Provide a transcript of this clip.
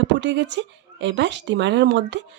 ফুটে গেছে। এবার স্টিমারের মধ্যে।